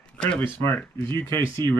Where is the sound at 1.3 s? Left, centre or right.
Left.